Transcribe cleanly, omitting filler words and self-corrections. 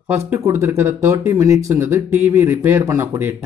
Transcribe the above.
First கொடுத்துருக்கிற 30 மினிட்ஸுங்கிறது TV repair பண்ணக்கூடிய.